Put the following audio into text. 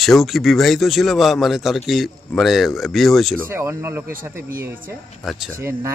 সেও কি বিবাহিত ছিল বা মানে তার কি মানে বিয়ে হয়েছিল? সে অন্য লোকের সাথে বিয়ে হয়েছে। আচ্ছা। সে।